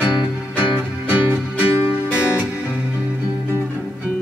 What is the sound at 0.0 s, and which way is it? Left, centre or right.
Music, centre.